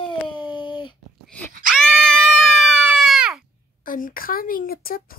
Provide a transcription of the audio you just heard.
Ah! I'm coming to